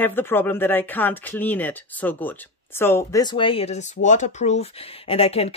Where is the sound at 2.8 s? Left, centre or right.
Centre.